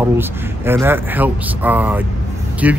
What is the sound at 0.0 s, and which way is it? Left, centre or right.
Speech, centre.